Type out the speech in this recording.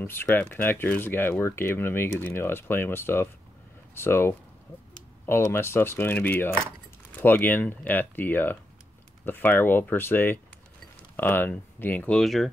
Scrap connectors. The guy at work gave them to me because he knew I was playing with stuff. So all of my stuff's going to be plug in at the firewall per se on the enclosure.